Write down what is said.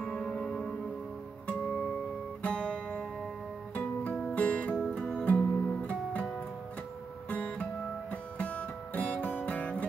(no speech)